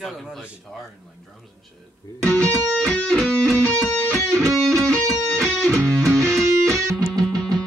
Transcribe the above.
Fucking play guitar and like drums and shit.